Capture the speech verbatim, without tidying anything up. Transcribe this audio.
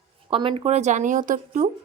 Comment করে জানিও তো একটু।